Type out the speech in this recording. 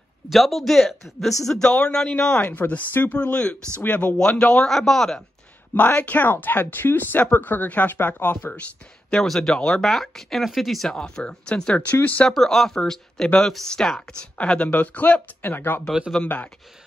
Double dip. This is $1.99 for the Superloops. We have a $1 Ibotta. My account had two separate Kroger cashback offers. There was a dollar back and a 50-cent offer. Since they're two separate offers, they both stacked. I had them both clipped and I got both of them back.